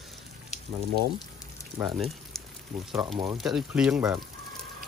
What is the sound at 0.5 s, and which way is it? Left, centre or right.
Frying, left.